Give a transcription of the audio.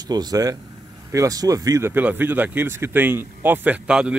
Pastor Zé, pela sua vida, pela vida daqueles que têm ofertado.